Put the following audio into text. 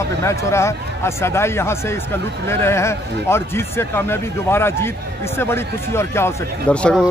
पे मैच हो रहा है। आज सदाई यहाँ से इसका लुत्फ ले रहे हैं और जीत से कामयाबी, दोबारा जीत, इससे बड़ी खुशी और क्या हो सकती है। दर्शकों।